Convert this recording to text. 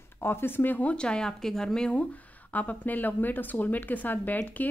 Office में हो चाहे आपके घर में हो, आप अपने लवमेट और सोलमेट के साथ बैठ के।